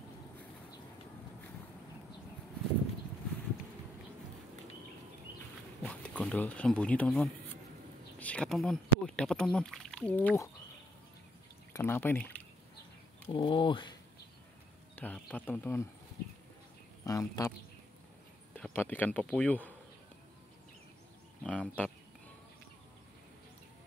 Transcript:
Wah, digondol sembunyi teman-teman. Sikat teman-teman. Dapat teman-teman. Kenapa ini? Dapat teman-teman. Mantap. Dapat ikan pepuyuh. Mantap.